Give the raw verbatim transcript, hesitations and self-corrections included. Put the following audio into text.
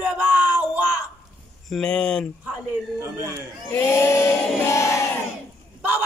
Ba wa. Amen. Hallelujah. Amen. Ba.